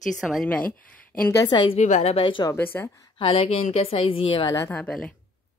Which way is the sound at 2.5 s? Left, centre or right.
Left.